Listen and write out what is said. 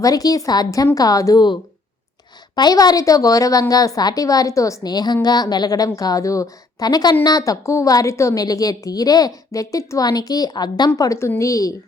ఎవరికీ సాధ్యం కాదు. పైవారితో గౌరవంగా, సాటివారితో స్నేహంగా మెలగడం కాదు, తనకన్నా తక్కువ వారితో మెలిగే తీరే వ్యక్తిత్వానికి అద్దం పడుతుంది.